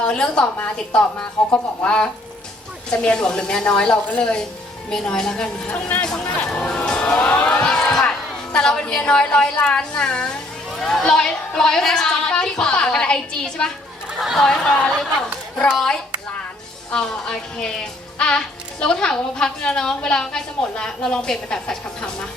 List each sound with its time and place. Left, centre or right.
0.0 s speech: centre
6.1 s music: centre
8.5 s speech: centre
14.1 s speech: centre
14.3 s speech: centre
16.9 s speech: centre